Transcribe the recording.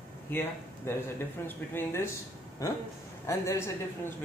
Here there is a difference between this, huh? And there is a difference.